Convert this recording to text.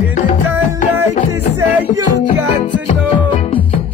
In a time like this, say you got to know.